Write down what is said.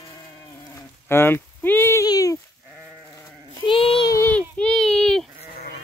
Come.